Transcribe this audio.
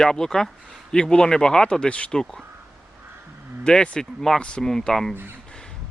Яблука. Їх було небагато, десь штук 10 максимум там.